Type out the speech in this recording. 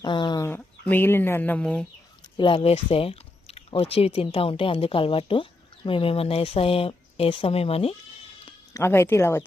మిగిలిన అన్నము ఇలా వేస్తే వచ్చి తింటూ ఉంటే అందుకు అలవాటు. మేము ఏమన్నా వేస్తామేమని అవి అయితే ఇలా.